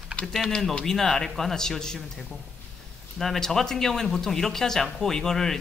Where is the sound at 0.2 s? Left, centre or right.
Centre.